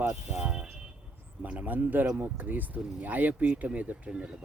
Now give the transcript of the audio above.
తర్వాత మనమందరము క్రీస్తు న్యాయపీఠం ఎదుట నిలబ.